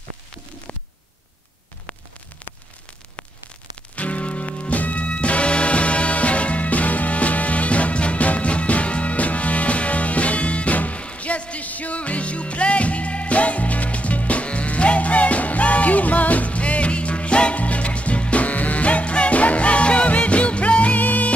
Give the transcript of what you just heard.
Just as sure as you play, you must pay. Just as sure as you play.